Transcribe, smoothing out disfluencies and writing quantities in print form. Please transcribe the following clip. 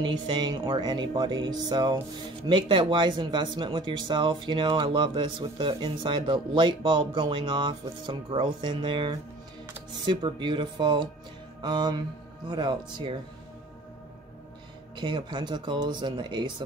Anything or anybody. So make that wise investment with yourself. You know, I love this with the inside, the light bulb going off with some growth in there. Super beautiful. What else here? King of Pentacles and the Ace of